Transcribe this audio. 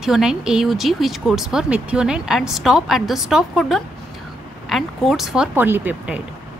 Methionine AUG, which codes for methionine, and stop at the stop codon and codes for polypeptide.